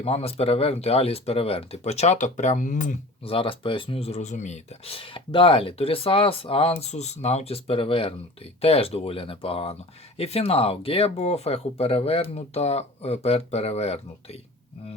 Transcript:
Манас перевернутий, Альгіс перевернутий. Початок прям зараз поясню, зрозумієте. Далі, Турісас, Ансус, Наутіс перевернутий. Теж доволі непогано. І фінал: Гебо, Феху перевернута, Перт перевернутий.